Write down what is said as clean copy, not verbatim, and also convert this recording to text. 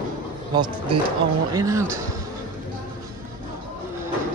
Wat dit allemaal inhoudt.